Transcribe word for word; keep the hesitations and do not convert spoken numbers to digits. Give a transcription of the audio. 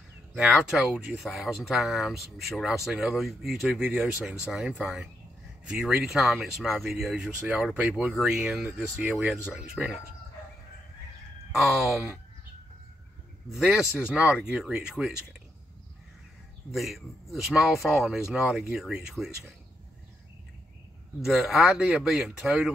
Now, I've told you a thousand times, I'm sure I've seen other YouTube videos saying the same thing. If you read the comments of my videos, you'll see all the people agreeing that this year we had the same experience. Um, this is not a get-rich-quick scheme. The, the small farm is not a get-rich-quick scheme. The idea of being totally